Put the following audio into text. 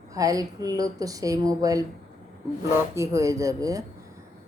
File খুললেও তো সেই mobile ব্লকই হয়ে যাবে।